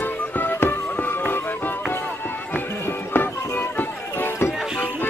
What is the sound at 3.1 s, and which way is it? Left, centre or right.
Music, left.